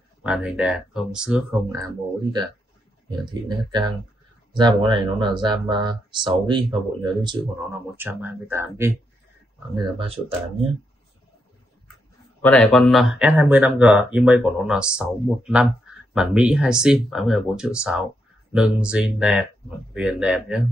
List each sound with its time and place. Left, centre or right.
0.2 s speech: centre
9.8 s speech: right
12.4 s speech: centre